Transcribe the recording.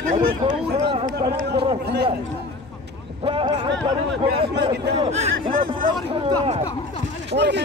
جاء عن طريق الرأسيات، جاء عن طريق.